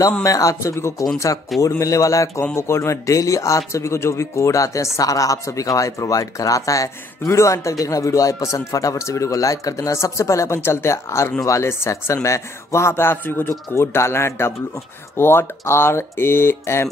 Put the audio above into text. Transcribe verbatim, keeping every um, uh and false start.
में आप सभी को कौन सा कोड मिलने वाला है। कॉम्बो कोड में डेली आप सभी को जो भी कोड आते हैं सारा आप सभी का भाई प्रोवाइड कराता है। वीडियो अंत तक देखना, वीडियो आए पसंद फटाफट से वीडियो को लाइक कर देना। सबसे पहले अपन चलते हैं अर्न वाले सेक्शन में, वहां पे आप सभी को जो कोड डालना है W what R A M.